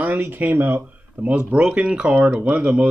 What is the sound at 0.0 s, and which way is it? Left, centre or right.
Speech, right.